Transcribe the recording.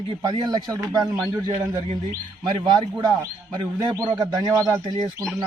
15 లక్షల రూపాయలను మంజూరు చేయడం జరిగింది. మరి వారికి కూడా మరి హృదయపూర్వక ధన్యవాదాలు తెలియజేసుకుంటున్నాం.